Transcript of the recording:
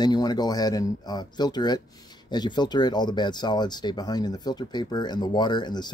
Then you want to go ahead and filter it. As you filter it, all the bad solids stay behind in the filter paper, and the water and the